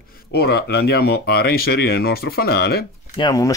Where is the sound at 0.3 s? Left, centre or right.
Left.